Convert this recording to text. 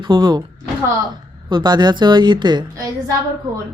ফুবু? হ। ওই বাড়ি আছে ওই ইতে, ওই যে জাবরখোল।